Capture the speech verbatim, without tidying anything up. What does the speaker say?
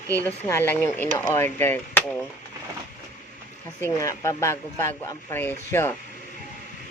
Kilos nga lang yung ino-order ko. Kasi nga, pabago-bago ang presyo.